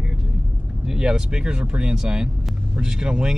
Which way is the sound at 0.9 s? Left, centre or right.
Centre.